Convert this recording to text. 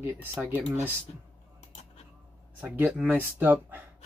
Ça get messed up.